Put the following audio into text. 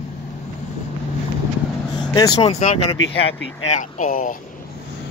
This one's not going to be happy at all.